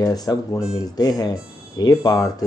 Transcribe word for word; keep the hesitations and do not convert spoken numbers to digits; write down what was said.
यह सब गुण मिलते हैं। हे पार्थ।